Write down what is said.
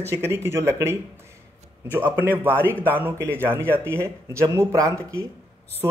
चिकरी की जो लकड़ी जो अपने बारीक दानों के लिए जानी जाती है, जम्मू प्रांत की।